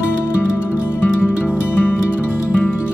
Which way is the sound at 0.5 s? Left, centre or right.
Left.